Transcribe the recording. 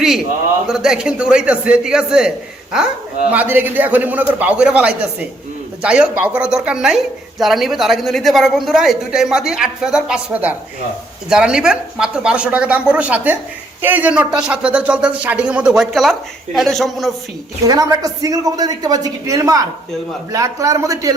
Free. ওরা দেখেন দৌড়াইতেছে, ঠিক আছে? হ্যাঁ, মাদিরে কিন্তু এখনই মনে করে বাউ করে ফেলাইতেছে। তো যাই হোক, বাউ করার দরকার নাই, যারা নিবে তারা কিন্তু নিতে পারে বন্ধুরা। এই দুইটাই মাদি, 8 ফেদার 5 ফেদার, যারা নিবেন মাত্র 1200 টাকা দাম পড়বে। সাথে এই যে নটটা 7 ফেদার চলতেছে, শার্টিং এর মধ্যে হোয়াইট কালার, এটা সম্পূর্ণ ফ্রি। এখানে আমরা একটা সিঙ্গেল কবুতর দেখতে পাচ্ছি, কি টেলমার্ক, ব্ল্যাক কালারের মধ্যে।